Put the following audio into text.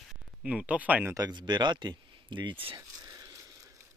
Ну, то файно так збирати. Дивіться.